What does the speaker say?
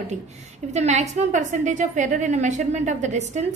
If the maximum percentage of error in a measurement of the distance.